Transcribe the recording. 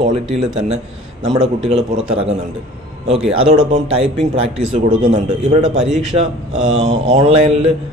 ക്വാളിറ്റിയിൽ തന്നെ നമ്മുടെ കുട്ടികൾ പുറത്തിറങ്ങുന്നുണ്ട്. ഓക്കെ, അതോടൊപ്പം ടൈപ്പിംഗ് പ്രാക്ടീസ് കൊടുക്കുന്നുണ്ട്. ഇവരുടെ പരീക്ഷ ഓൺലൈനിൽ.